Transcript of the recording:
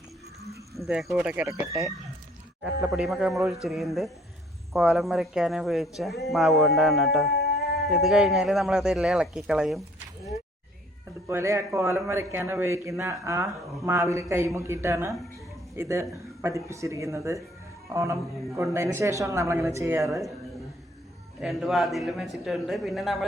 ഇദ്ദേഹം ഇവിടെ കിടക്കട്ടെ. കട്ടളപ്പൊടിയുമൊക്കെ നമ്മൾ ഒഴിച്ചിരിക്കുന്നത് കോലം വരയ്ക്കാൻ ഉപയോഗിച്ച മാവ് കൊണ്ടാണ് കേട്ടോ. ഇത് കഴിഞ്ഞാൽ നമ്മളതെല്ലാം ഇളക്കി കളയും. അതുപോലെ ആ കോലം വരയ്ക്കാൻ ഉപയോഗിക്കുന്ന ആ മാവിൽ കൈമുക്കിയിട്ടാണ് ഇത് പതിപ്പിച്ചിരിക്കുന്നത്. ഓണം കൊണ്ടതിന് ശേഷമാണ് നമ്മളങ്ങനെ ചെയ്യാറ്. രണ്ട് വാതിലും വെച്ചിട്ടുണ്ട്. പിന്നെ നമ്മൾ